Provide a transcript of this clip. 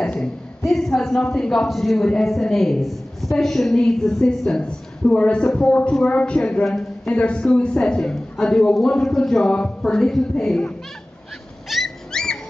Setting. This has nothing got to do with SNAs, special needs assistants, who are a support to our children in their school setting and do a wonderful job for little pay.